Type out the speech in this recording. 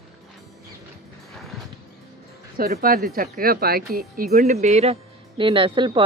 సొరపాది చక్కగా పాకి. ఇగుండి బీర నేను అసలు.